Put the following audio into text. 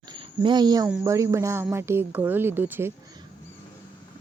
મેં અહીંયા ઉંબાડિયું બનાવવા માટે એક ગળો લીધો છે.